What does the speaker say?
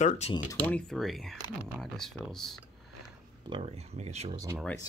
13, 23. I don't know why this feels blurry. Making sure it's on the right side.